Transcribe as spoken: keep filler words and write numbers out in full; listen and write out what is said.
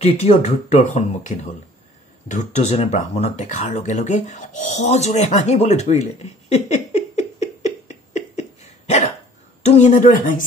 তৃতীয় ধূৰ্তৰ সন্মুখীন হ'ল। ধূৰ্তজনে ব্ৰাহ্মণক দেখাৰ লগে লগে সজোৰে হাঁহিবলৈ ধৰিলে। হেৰা, তুমি এনেদৰে হাঁহিছা।